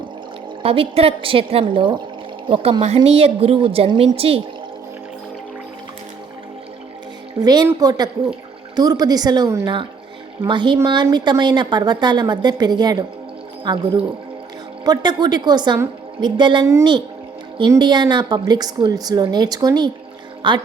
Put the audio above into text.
పవిత్ర క్షేత్రంలో ఒక మహనీయ గురువు జన్మించి వేన్కోటకు తూర్పు దిశలో ఉన్న మహిమాన్వితమైన పర్వతాల మధ్య పెరిగాడు ఆ గురువు. పొట్టకూటి కోసం విద్యలన్నీ ఇండియానా పబ్లిక్ స్కూల్స్లో నేర్చుకొని.